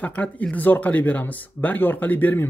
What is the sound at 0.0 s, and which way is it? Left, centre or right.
Speech, centre.